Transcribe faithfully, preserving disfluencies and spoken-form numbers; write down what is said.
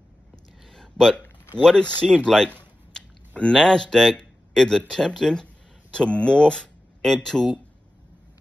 But what it seems like, NASDAQ is attempting to morph into